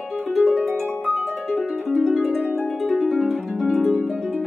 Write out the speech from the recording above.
(no speech)